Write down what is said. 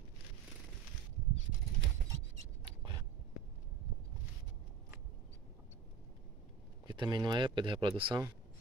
Porque também não é época de reprodução.